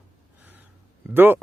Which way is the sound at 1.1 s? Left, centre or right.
Right.